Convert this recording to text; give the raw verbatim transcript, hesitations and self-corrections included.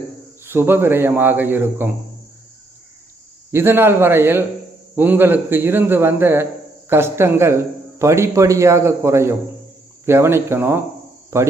சுப விரயமாக இருக்கும். இதனால் வரையில் உங்களுக்கு இருந்து வந்த கஷ்டங்கள் படிப்படியாக குறையும். கவனிக்கணும். படி.